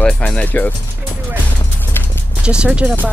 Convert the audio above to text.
I find that joke. Just search it up.